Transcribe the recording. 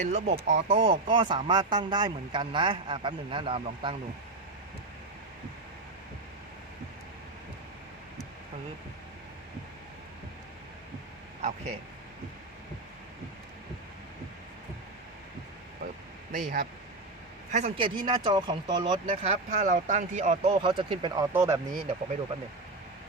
ระบบออโต้ก็สามารถตั้งได้เหมือนกันนะแป๊บหนึ่งนะเดี๋ยวลองตั้งดู ปึ๊บ โอเค ปึ๊บนี่ครับ ให้สังเกตที่หน้าจอของตัวรถนะครับ ถ้าเราตั้งที่ออโต้เขาจะขึ้นเป็นออโต้แบบนี้ เดี๋ยวผมไปดูแป๊บหนึ่ง